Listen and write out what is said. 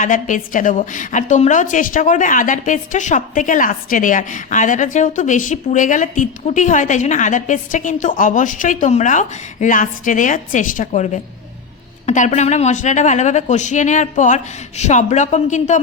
আদার পেস্টটা দেবো। আর তোমরাও চেষ্টা করবে আদার পেস্টটা সব থেকে লাস্টে দেওয়ার। আদাটা যেহেতু বেশি পুড়ে গেলে তিতকুটি হয়, তাই জন্য আদার পেস্টটা কিন্তু অবশ্যই তোমরাও লাস্টে দেওয়ার চেষ্টা করবে। তারপরে আমরা মশলাটা ভালোভাবে কষিয়ে নেওয়ার পর সব রকম কিন্তু।